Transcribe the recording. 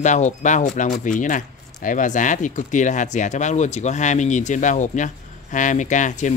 Ba hộp, ba hộp là một vỉ như này. Đấy, và giá thì cực kỳ là hạt rẻ cho bác luôn, chỉ có 20.000 trên 3 hộp nhá. 20k trên.